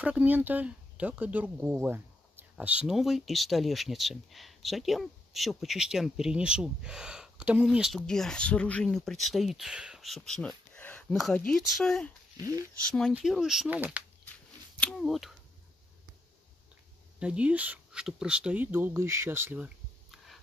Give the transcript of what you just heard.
Фрагмента, так и другого, основы и столешницы. Затем все по частям перенесу к тому месту, где сооружению предстоит, собственно, находиться, и смонтирую снова. Ну вот. Надеюсь, что простоит долго и счастливо.